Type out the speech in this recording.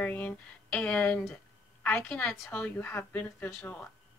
And I cannot tell you how beneficial